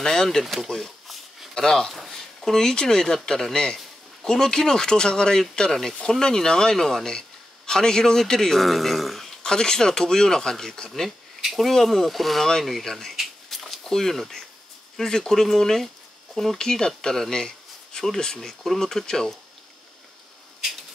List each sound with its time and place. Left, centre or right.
0.0 s a man's voice: centre
0.4 s speech: centre
2.0 s a sound: centre
2.7 s a man's voice: centre
9.4 s a man's voice: centre
11.4 s speech: centre
12.9 s a sound: centre
13.8 s a man's voice: centre